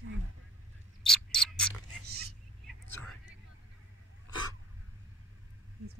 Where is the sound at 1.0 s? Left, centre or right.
Centre.